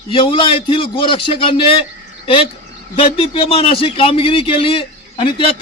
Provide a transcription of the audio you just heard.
येवला येथील गोरक्षकांनी एक दैदिप्यमान अशी कामगिरी केली आणि त्या.